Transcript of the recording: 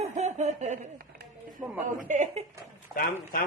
บ่มัก โอเค สาม